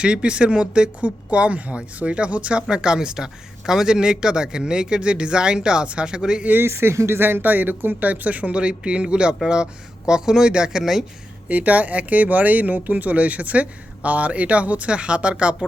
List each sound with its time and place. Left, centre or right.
0.0 s speech: right
6.7 s speech: right
7.2 s speech: right; by 11.0 s centre
11.4 s speech: right